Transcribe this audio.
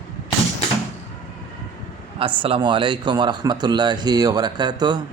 আসসালামু আলাইকুম রহমতুল্লাহি ওবরাকাত।